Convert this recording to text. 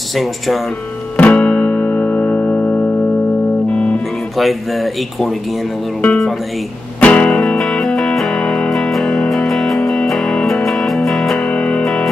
Single strum. Then you play the E chord again, the little riff on the E.